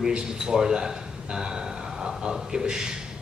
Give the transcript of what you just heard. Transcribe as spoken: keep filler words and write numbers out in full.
Reason for that. Uh, I'll, I'll give a sh-